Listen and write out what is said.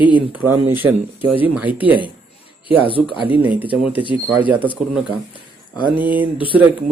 ही information किंवा जी माहिती आहे ही अजून आली नाही, त्याच्यामुळे त्याची काळजी आताच करू नका. आणि दुसरा एक.